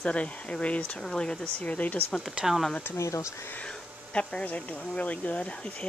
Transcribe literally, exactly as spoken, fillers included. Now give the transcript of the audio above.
That I, I raised earlier this year. They just went to town on the tomatoes. Peppers are doing really good. We've had